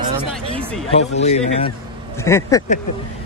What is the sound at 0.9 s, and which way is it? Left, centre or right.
Speech, centre.